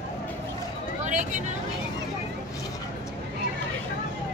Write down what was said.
और एक है ना।